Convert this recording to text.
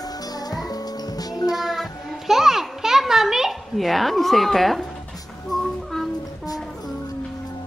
Pear, pear, Mommy. Yeah, you say a pear.